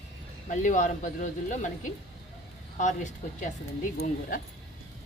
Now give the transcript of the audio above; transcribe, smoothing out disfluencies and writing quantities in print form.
మళ్ళీ వారం 10 రోజుల్లో మనకి హార్వెస్ట్కి వచ్చేస్తుందండి గోంగూర.